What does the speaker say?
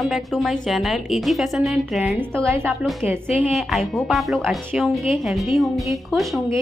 Back to my channel easy fashion and trends. तो guys आप लोग कैसे हैं? I hope आप लोग अच्छे होंगे, हेल्दी होंगे, खुश होंगे।